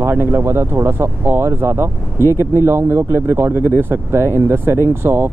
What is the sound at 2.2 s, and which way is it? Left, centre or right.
Speech, left.